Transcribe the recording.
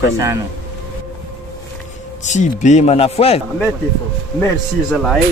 Fasana. Tsy be manafo e. Mety fô. Merci zalahy.